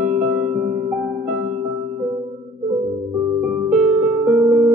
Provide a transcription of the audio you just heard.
(no speech)